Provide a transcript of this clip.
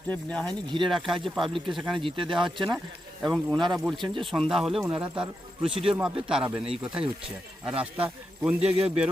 Step নেওয়া হয়নি, ঘিরে রাখা হয়েছে, পাবলিককে সেখানে যেতে দেওয়া হচ্ছে না। এবং ওনারা বলছেন যে সন্ধ্যা হলে ওনারা তার প্রসিডিওর মাপে তাড়াবেন, এই কথাই হচ্ছে। আর রাস্তা কোন দিকে বেরো।